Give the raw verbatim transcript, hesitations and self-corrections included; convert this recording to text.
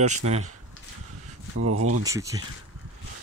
Вагончики.